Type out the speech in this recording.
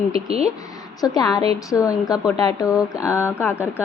ఇంటికి. So carrots ఇంకా potato, కాకరకాయ.